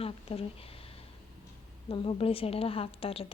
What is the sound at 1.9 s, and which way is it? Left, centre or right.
A woman's voice, left.